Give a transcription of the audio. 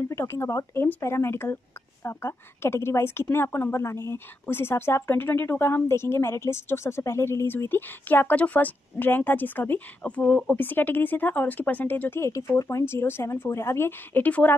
Be talking about AIIMS paramedical आपका category wise कितने आपको नंबर लाने हैं, उस हिसाब से आप 2022 का हम देखेंगे मेरिट लिस्ट जो सबसे पहले रिलीज़ हुई थी कि आपका जो फर्स्ट रैंक था जिसका भी वो OBC category से था और उसकी परसेंटेज जो थी 84.074 है। अब ये 84।